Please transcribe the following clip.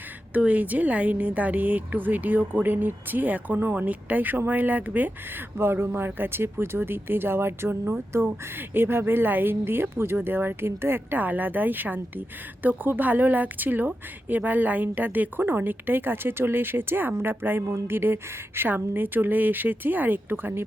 তো এই যে লাইনে দাঁড়িয়ে একটু ভিডিও করে নিচ্ছি, এখনও অনেকটাই সময় লাগবে বড় মার কাছে পুজো দিতে যাওয়ার জন্য। তো এভাবে লাইন দিয়ে পুজো দেওয়ার কিন্তু একটা আলাদাই শান্তি, তো খুব ভালো লাগছিল। এবার লাইনটা দেখুন অনেকটাই কাছে চলে এসেছে, আমরা প্রায় মন্দিরের সামনে চলে এসেছি, আর একটুখানি।